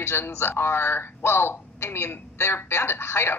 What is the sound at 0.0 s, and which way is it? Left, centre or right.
A woman's voice, left.